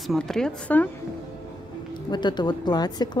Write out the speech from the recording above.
Смотреться. Вот это вот платье.